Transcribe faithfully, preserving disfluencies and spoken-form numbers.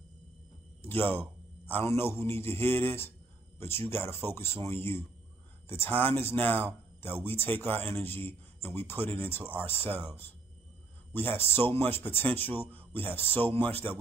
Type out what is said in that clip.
Yo, I don't know who need to hear this, but you gotta focus on you. The time is now that we take our energy and we put it into ourselves. We have so much potential. We have so much that